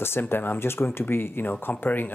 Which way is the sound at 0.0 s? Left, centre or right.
Left.